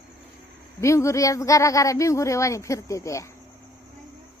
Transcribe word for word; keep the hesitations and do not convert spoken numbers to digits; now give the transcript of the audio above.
भिंगुरी गरा गरा भिंगुरेवाणी फिरते त्या.